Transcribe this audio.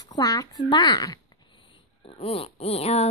Quacks back.